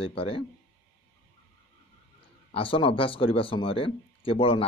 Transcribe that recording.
ଯାଇପାରେ। ଆସନ ଅଭ୍ୟାସ କରିବା ସମୟରେ କେବଳ।